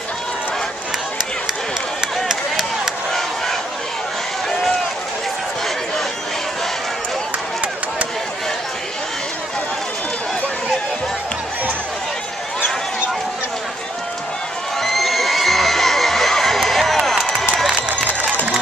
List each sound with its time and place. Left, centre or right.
2.2 s a sound: centre
3.1 s crowd: centre
14.8 s neigh: centre